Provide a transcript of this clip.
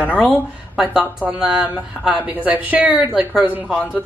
General, my thoughts on them, because I've shared like pros and cons with